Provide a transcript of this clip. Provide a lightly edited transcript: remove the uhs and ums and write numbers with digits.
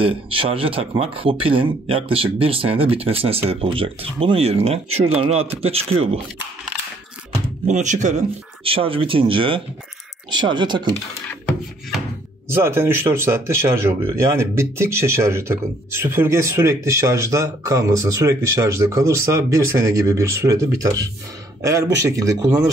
Şarja takmak o pilin yaklaşık bir senede bitmesine sebep olacaktır. Bunun yerine şuradan rahatlıkla çıkıyor bu. Bunu çıkarın. Şarj bitince şarja takın. Zaten 3-4 saatte şarj oluyor. Yani bittikçe şarjı takın. Süpürge sürekli şarjda kalmasın. Sürekli şarjda kalırsa bir sene gibi bir sürede biter. Eğer bu şekilde kullanırsanız